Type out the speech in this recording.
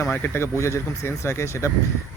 মার্কেটটাকে বোঝা যেরকম সেন্স রাখে সেটা।